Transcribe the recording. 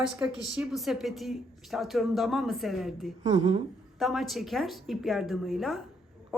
Başka kişi bu sepeti işte atıyorum dama mı sererdi? Hı hı. Dama çeker ip yardımıyla.